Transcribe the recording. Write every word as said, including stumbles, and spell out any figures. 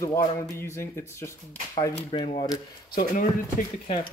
The water I'm gonna be using, it's just Hy-Vee brand water. So in order to take the cap